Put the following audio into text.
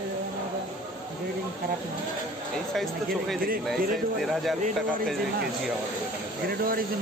Grading খারাপ না। এই সাইজ তো চোখেই দেখি না, এই সাইজ 1500 টাকা কেজি আমাদের এখানে। Grade worries.